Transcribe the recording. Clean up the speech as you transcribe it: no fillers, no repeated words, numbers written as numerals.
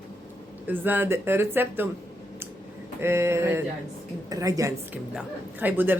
За рецептом Радянським. Радянським, да. Хай буде.